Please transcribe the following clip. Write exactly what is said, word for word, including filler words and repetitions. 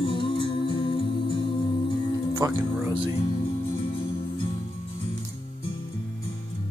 Fucking Rosie.